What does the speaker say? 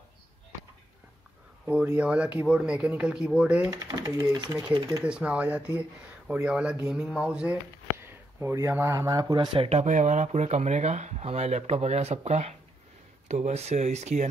और ये वाला keyboard mechanical keyboard है, ये इसमें खेलते तो इसमें आवाज़ आती है। और ये वाला गेमिंग माउस है। और ये हमारा पूरा सेटअप है, हमारा पूरा कमरे का, हमारे लैपटॉप वगैरह सबका। तो बस इसकी।